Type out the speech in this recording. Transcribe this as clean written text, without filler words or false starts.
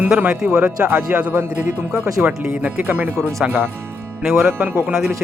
सुंदर माहिती वरदच्या आजी आजोबांनी दिली, ती तुमका कशी वाटली नक्की कमेंट करून सांगा. आणि वरद पण कोकणातील.